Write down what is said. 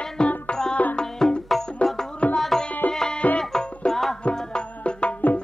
নাম প্রাণে মধুর লাগে। সাহারা।